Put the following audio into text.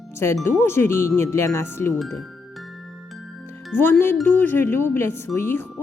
Це дуже рідні для нас люди. Вони дуже люблять своїх.